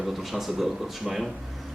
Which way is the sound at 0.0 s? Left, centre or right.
Centre.